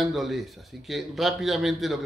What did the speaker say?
Así que rápidamente lo que